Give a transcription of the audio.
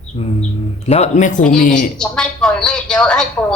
อืมแล้วแม่ครูมี จะไม่ปล่อยเลขเดี๋ยวให้ปู่